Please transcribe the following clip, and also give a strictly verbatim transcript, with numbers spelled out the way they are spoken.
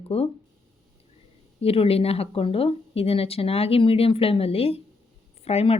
ಈರುಳ್ಳಿನ ಹಾಕ್ಕೊಂಡು ಇದನ್ನು ಚೆನ್ನಾಗಿ ಮೀಡಿಯಮ್ ಫ್ಲೇಮಲ್ಲಿ ಫ್ರೈ ಮಾಡಿ.